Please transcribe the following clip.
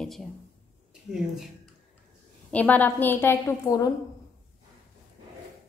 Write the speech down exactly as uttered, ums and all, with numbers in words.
ঠিক আছে। এবার আপনি এটা একটু পড়ুন।